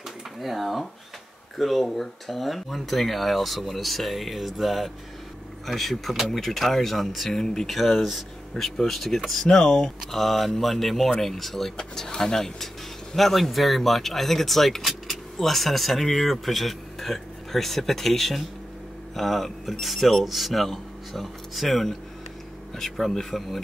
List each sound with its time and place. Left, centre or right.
0.4 s speech: centre
9.5 s speech: centre
10.1 s speech: centre
11.7 s speech: centre